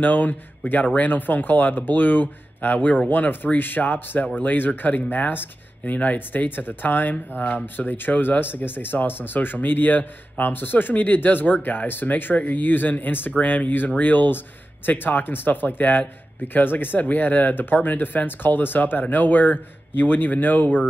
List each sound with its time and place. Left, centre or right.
0.0 s speech: left